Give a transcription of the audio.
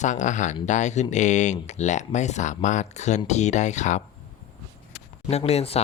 สร้างอาหารได้ขึ้นเอง และไม่สามารถเคลื่อนที่ได้ครับ นักเรียนสา